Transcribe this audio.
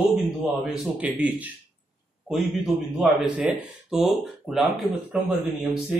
दो बिंदु आवेशों के बीच, कोई भी दो बिंदु आवेश है तो कूलाम के व्युत्क्रम वर्ग नियम से।